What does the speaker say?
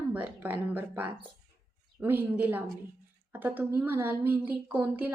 उपाय नंबर 5, मेहंदी लावणे. आता तुम्ही म्हणाल, मेहंदी कोणती?